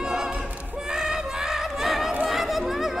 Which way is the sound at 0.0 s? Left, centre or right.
Centre.